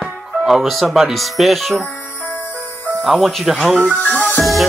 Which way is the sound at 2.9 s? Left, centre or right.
Centre.